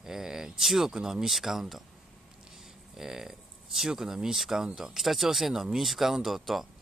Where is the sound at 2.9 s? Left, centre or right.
Centre.